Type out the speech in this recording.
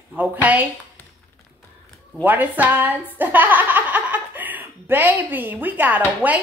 Okay? Water signs. Baby, we gotta wait.